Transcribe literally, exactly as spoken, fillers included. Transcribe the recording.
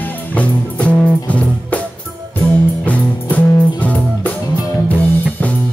(no speech)